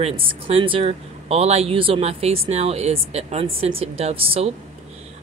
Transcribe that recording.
Cleanser. All I use on my face now is unscented Dove soap.